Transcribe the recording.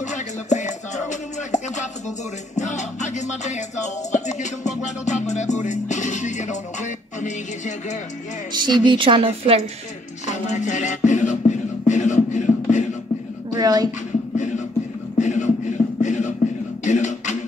Regular pants on. Impossible booty. I get my dance on. I get the fuck right on top of that booty. She get on the way. She be trying to flirt. Really?